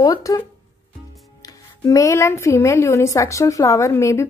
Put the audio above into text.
Both male and female unisexual flower may be